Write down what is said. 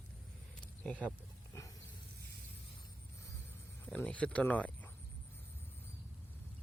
นี่ครับ อันนี้คือตัวหน่อย